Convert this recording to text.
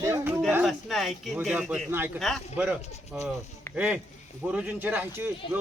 उद्यापासून ऐकीन. उद्यापासून ऐक. हा? बरं, ए गुरुजींची राहायची.